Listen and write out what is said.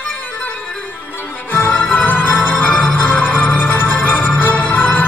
(no speech)